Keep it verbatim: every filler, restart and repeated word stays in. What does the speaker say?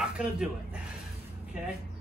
Not gonna do it, okay?